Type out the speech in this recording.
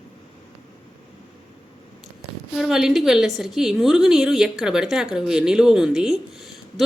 మరి వాళ్ళ ఇంటికి వెళ్ళేసరికి మురుగునీరు ఎక్కడ పడితే అక్కడ నిలువ ఉంది.